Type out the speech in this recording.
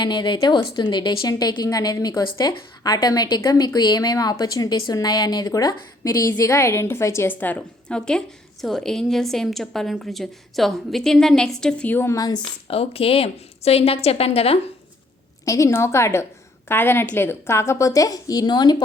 అనేది అయితే వస్తుంది. డెసిషన్ టేకింగ్ అనేది మీకు వస్తే ఆటోమేటిక్గా మీకు ఏమేమి ఆపర్చునిటీస్ ఉన్నాయి అనేది కూడా మీరు ఈజీగా ఐడెంటిఫై చేస్తారు. Okay, so angels ఏం చెప్పాలనుకుంటున్నారు? So within the next few months. Okay, so ఇందాక చెప్పాను కదా, ఇది నో కార్డు కాదనట్లేదు, కాకపోతే ఈ నోని.